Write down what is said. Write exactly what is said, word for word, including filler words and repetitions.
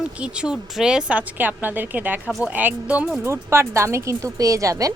কিছু ড্রেস আজকে আপনাদেরকে দেখাবো, একদম লুটপাট দামে কিন্তু পেয়ে যাবেন।